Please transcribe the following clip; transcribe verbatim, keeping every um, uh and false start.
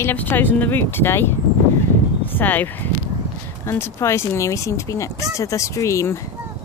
Caleb's chosen the route today, so unsurprisingly we seem to be next to the stream.